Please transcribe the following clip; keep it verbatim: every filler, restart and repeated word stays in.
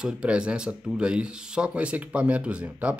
De presença, tudo aí, só com esse equipamentozinho, tá?